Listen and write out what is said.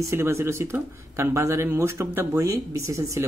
সিলেবাসে রচিত, কারণ বাজারে most of the বইয়ে বিসিএস।